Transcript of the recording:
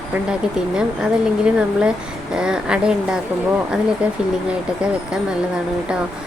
ഉണ്ടാക്കി തിന്നാം. അതല്ലെങ്കിൽ നമ്മൾ അട ഉണ്ടാക്കുമ്പോൾ അതിലൊക്കെ ഫില്ലിംഗ് ആയിട്ടൊക്കെ വെക്കാൻ നല്ലതാണ് കേട്ടോ.